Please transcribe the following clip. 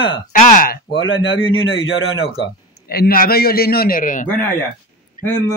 Ha. Wala nebî nîne îdare naka. Nebe yo lê nanêre. Guna ye. Hem.